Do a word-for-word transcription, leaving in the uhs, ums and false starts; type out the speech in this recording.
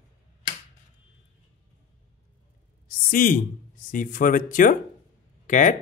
C, C for बच्चों cat.